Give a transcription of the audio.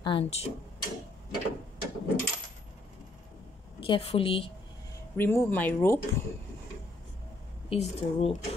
And carefully remove my rope. Is the rope.